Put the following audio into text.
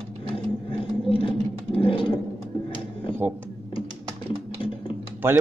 Хоп.